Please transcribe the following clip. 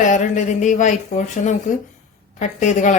പറയാറുണ്ട്. ഇതിന്റെ ഈ വൈറ്റ് പോർഷൻ നമുക്ക് കട്ട് ചെയ്ത് കളയാം.